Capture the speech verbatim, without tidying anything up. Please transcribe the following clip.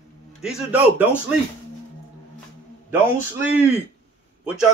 These are dope. Don't sleep. Don't sleep. What y'all